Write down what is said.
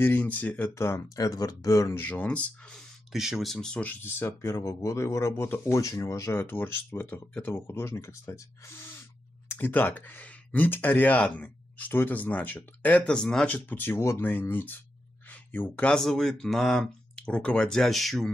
Лабиринте. Это Эдвард Берн Джонс, 1861 года его работа. Очень уважаю творчество этого художника, кстати. Итак, нить Ариадны. Что это значит? Это значит путеводная нить. И указывает на руководящую